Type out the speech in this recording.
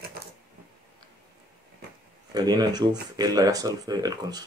خلينا نشوف إيه اللي هيحصل في ال console.